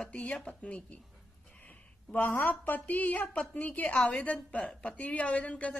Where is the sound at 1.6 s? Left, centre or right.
Left.